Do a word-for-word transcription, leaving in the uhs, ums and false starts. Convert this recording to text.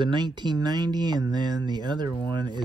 A nineteen ninety, and then the other one is